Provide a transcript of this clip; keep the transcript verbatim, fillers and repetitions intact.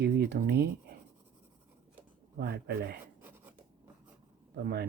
คิ้วอยู่ตรงนี้ วาดไปเลย ประมาณ